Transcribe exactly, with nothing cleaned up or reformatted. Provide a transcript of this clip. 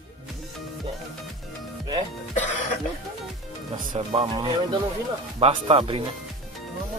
É? Nossa, é Eu ainda não vi não. Basta abrir, né?